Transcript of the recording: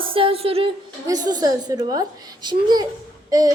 Sensörü ve su sensörü var. Şimdi.